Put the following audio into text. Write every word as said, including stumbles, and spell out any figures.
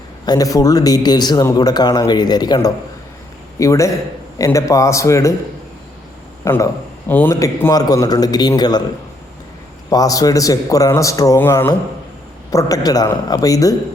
അതിന്റെ full details നമുക്കിവിടെ കാണാൻ കഴിയുന്നതായിരിക്കും. കണ്ടോ, ഇവിടെ എന്റെ പാസ്വേഡ് കണ്ടോ, മൂന്ന് ടിക്ക് മാർക്ക് വന്നിട്ടുണ്ട്, green colour. Password സെക്യൂറാണ്, strong ആണ്, പ്രൊട്ടക്റ്റഡ് ആണ്. അപ്പോൾ ഇത്.